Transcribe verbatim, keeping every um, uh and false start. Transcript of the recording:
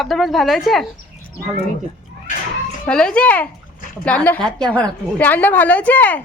পাবদা মাছ ভালো হয়েছে? ভালো হয়েছে। ভালো হয়েছে রান্না? রান্না ভালো হয়েছে?